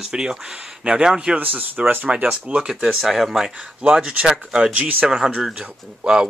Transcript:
This video. Now down here, this is the rest of my desk. Look at this. I have my Logitech G700.